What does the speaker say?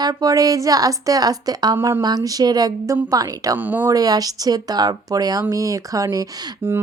তারপরে এই যে আস্তে আস্তে আমার মাংসের একদম পানিটা মরে আসছে। তারপরে আমি এখানে।